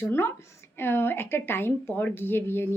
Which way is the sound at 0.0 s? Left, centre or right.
Left.